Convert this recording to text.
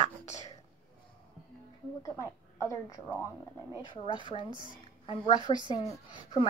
Look at my other drawing that I made for reference. I'm referencing from my